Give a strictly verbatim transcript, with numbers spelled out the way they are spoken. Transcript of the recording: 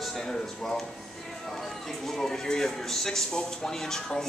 Standard as well. Uh, take a look over here, you have your six spoke twenty inch chrome.